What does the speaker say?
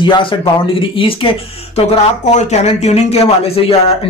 Yahsat 52 degree east के। तो अगर आपको चैनल ट्यूनिंग के हवाले से या